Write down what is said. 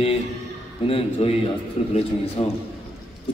저는 저희 아스트로 노래 중에서.